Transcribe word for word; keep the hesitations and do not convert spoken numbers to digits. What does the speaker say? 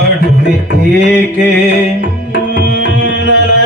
ಮಾಡುವೆ ಏಕೆ?